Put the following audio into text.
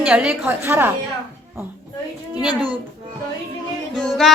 열릴 가라. 중에 누가.